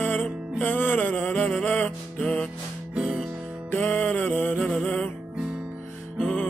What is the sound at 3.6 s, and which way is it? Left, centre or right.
Music, left.